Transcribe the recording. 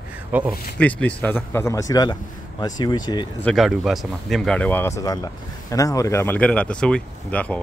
او پلیز پلیز، راځه راځه. ماسي راله، ماسي وایي چې زه ګاډی وباسم، دیم ګاډی واغسته ځان له که نه. اورې که ملګری راته څه وایي، دا خو.